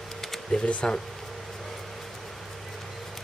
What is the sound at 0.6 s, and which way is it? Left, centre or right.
Speech, left.